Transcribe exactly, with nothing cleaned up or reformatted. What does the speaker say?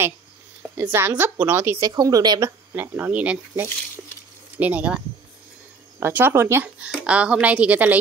Dáng dấp của nó thì sẽ không được đẹp đâu. Đấy, nó như này, đấy. Đây này các bạn. Đỏ chót luôn nhé. À, hôm nay thì người ta lấy.